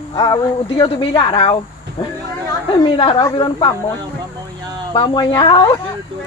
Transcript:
Ah, o dia do milharal. Milharal virando pamonha. Pamonhal.